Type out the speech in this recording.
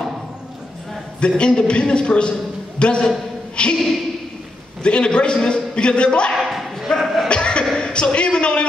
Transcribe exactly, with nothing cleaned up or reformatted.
The independence person doesn't hate the integrationist because they're black. So even though they